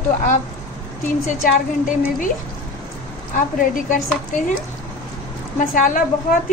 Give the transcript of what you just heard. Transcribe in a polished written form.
तो आप 3 से 4 घंटे में भी आप रेडी कर सकते हैं। मसाला बहुत।